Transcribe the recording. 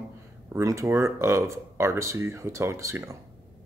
Room tour of Argosy Hotel and Casino.